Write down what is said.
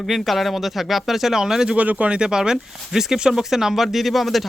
Green কালারের মধ্যে থাকবে। আপনারা চাইলে অনলাইনে যোগাযোগ করে নিতে পারবেন। ডিসক্রিপশন বক্সে নাম্বার দিয়ে দিব। আমাদের।